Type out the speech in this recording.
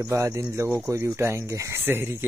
बाद इन लोगों को भी उठाएंगे सहरी के।